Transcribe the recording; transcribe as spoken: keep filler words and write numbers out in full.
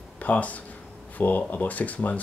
Passed for about six months.